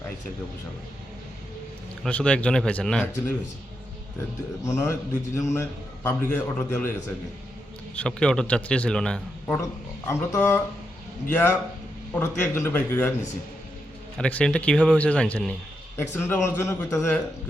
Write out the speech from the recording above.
আইসে আর কি অফিস আবার। আপনারা শুধু একজনে পাইছেন না? একজনেই হয়েছে। তো মনে হয় দুই তিনজন মনে হয় পাবলিকে অটো দিয়ে লয়ে গেছে আর কি। সব কি অটোর যাত্রী ছিল না? অটো, আমরা তো গিয়া অটো থেকে একজনের বাইক করে নিছি। আর অ্যাক্সিডেন্টটা কীভাবে হয়েছে জানছেন নি? অ্যাক্সিডেন্টটা অনেকজনে কইতাছে।